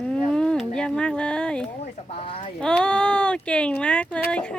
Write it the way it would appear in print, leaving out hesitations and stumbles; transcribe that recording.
เยี่ยมมากเลย โอ้ยสบาย โอ้ เก่งมากเลยค่ะ